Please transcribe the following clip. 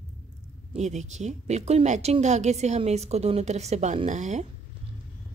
ये देखिए, बिल्कुल मैचिंग धागे से हमें इसको दोनों तरफ से बांधना है।